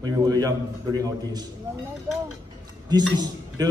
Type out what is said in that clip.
When we were young during our days. This is the